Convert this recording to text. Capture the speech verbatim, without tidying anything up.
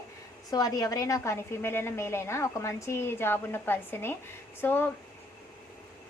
So అది ఎవరైనా కానీ, ఫీమేల్ అయినా మేల్ అయినా, ఒక మంచి జాబ్ ఉన్న పర్సనే. సో.